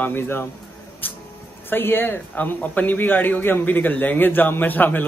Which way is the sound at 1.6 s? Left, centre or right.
Centre.